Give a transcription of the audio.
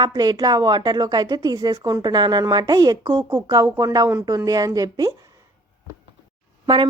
ఆ ప్లేట్లో ఆ వాటర్లోకి అయితే తీసేసుకుంటున్నాను అనమాట. ఎక్కువ కుక్ అవ్వకుండా ఉంటుంది అని చెప్పి. మనం.